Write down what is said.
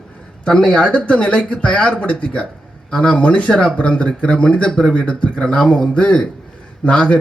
தன்னை அடுத்த நிலைக்கு தயார்படுத்திக்காது. ஆனால் மனுஷராக பிறந்திருக்கிற, மனித பிறவி எடுத்திருக்கிற நாம வந்து.